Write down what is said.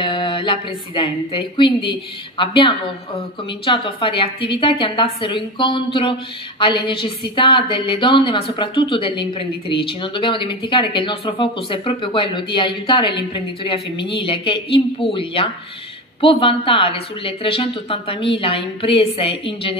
La Presidente. E quindi abbiamo cominciato a fare attività che andassero incontro alle necessità delle donne, ma soprattutto delle imprenditrici. Non dobbiamo dimenticare che il nostro focus è proprio quello di aiutare l'imprenditoria femminile, che in Puglia può vantare sulle 380.000 imprese in